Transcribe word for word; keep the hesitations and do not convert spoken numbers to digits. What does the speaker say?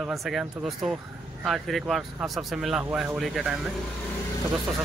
Once again. तो दोस्तों आज फिर एक बार आप सबसे मिलना हुआ है होली के टाइम में। तो दोस्तों।